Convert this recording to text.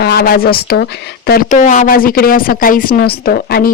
आवाज असतो, तर तो आवाज इकडे असा काहीच नसतो. आणि.